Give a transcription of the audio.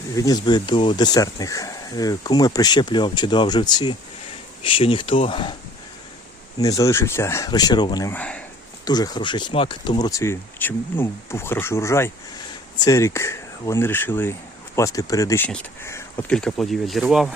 Відніс би до десертних. Кому я прищеплював чи давав живці, ще ніхто не залишився розчарованим. Дуже хороший смак. В тому році, ну, був хороший урожай. Цей рік вони вирішили впасти в періодичність. От кілька плодів я зірвав.